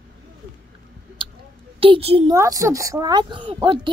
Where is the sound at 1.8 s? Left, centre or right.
Right.